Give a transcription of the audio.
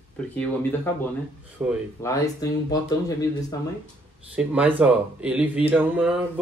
Porque o amido acabou, né? Foi. Lá eles têm um potão de amido desse tamanho. Sim, mas ó, ele vira uma.